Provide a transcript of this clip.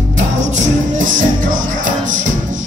Nauczymy się kochać.